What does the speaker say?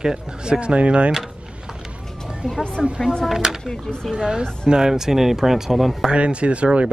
It, $6.99. They have some prints over here too. Did you see those? No, I haven't seen any prints. Hold on. I didn't see this earlier, but